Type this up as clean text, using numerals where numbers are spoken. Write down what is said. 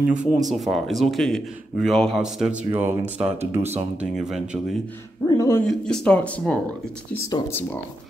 Your phone so far. It's okay. We all have steps. We all can start to do something eventually. You know, you start small. You start small.